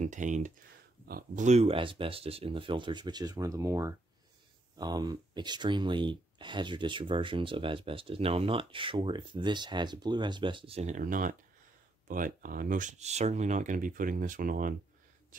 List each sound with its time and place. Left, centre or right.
0.0 s speech: right